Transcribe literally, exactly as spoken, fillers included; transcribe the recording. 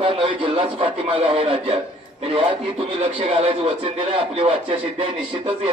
नव्हे जिल्हाच पाठीमागे आहे राज्यात, तर यातही तुम्ही लक्ष घालायचं वचन दिलंय. आपली वाचा सिद्धी आहे निश्चितच.